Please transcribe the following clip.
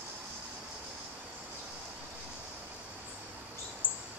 (no speech)